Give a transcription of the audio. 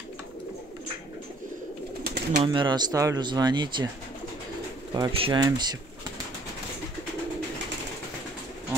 Номер оставлю, звоните, пообщаемся.